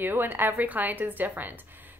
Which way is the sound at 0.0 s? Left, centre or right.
Right.